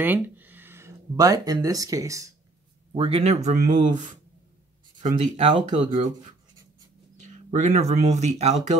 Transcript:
But in this case, we're going to remove from the alkyl group, we're going to remove the alkyl.